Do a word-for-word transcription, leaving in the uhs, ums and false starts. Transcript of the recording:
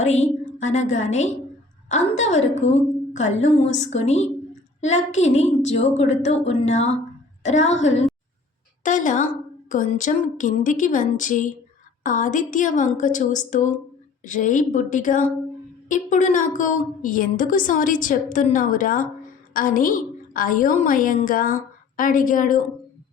అనగానే అంతవరకు కళ్ళు మూసుకొని లక్కీని జోకుడుతూ ఉన్న రాహుల్ తల కొంచెం కిందికి వంచి ఆదిత్య వంక చూస్తూ, రేయ్ బుడ్డిగా, ఇప్పుడు నాకు ఎందుకు సారీ చెప్తున్నావురా అని అయోమయంగా అడిగాడు.